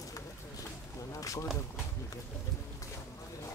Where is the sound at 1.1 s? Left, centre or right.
Left.